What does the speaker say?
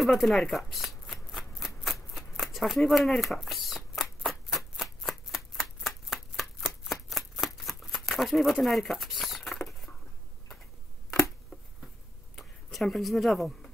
About the Knight of Cups. Talk to me about a Knight of Cups. Talk to me about the Knight of Cups. Temperance and the Devil.